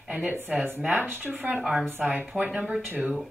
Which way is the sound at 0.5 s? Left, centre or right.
Right.